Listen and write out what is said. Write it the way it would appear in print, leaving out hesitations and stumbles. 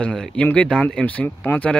یِم گٔے دَنٛد أمۍ سٕنٛدۍ 5۔